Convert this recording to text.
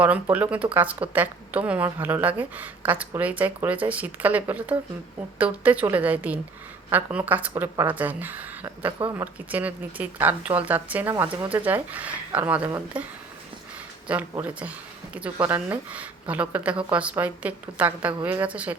গরম পড়লেও কিন্তু কাজ করতে একদম আমার ভালো লাগে, কাজ করেই যাই করে যাই। শীতকালে পেলে তো উঠতে উঠতে চলে যায় দিন, আর কোনো কাজ করে পারা যায় না। দেখো আমার কিচেনের নিচে আর জল যাচ্ছে না, মাঝে মধ্যে যায় আর মাঝে মধ্যে জল পড়ে যায়, কিছু করার নেই। ভালো করে দেখো কসবাইতে একটু দাগ দাগ হয়ে গেছে, সেটা।